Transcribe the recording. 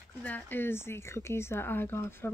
That is the cookies that I got from